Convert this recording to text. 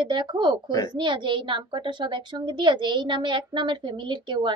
দেখো খোঁজ নিয়ে যে এই নাম কটা সব একসঙ্গে দিয়ে যে এই নামে এক নামের ফ্যামিলির কেউ।